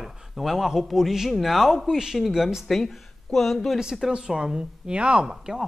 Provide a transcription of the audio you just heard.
Não é uma roupa original que os Shinigamis têm quando eles se transformam em alma, que é uma